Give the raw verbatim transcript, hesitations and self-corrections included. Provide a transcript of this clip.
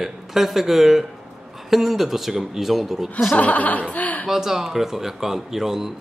탈색을 했는데도 지금 이 정도로 진하긴 해요. 맞아. 그래서 약간 이런.